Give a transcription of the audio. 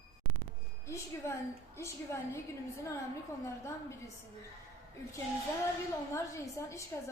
İş güvenliği günümüzün önemli konularından birisidir. Ülkemizde her yıl onlarca insan iş kazası.